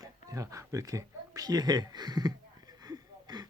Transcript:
야, 왜 이렇게 피해?